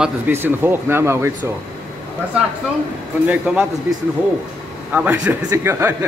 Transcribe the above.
Tomate ist ein bisschen hoch, ne, Maurizio? Was sagst du? Von der Tomate ist ein bisschen hoch. Aber scheißegal.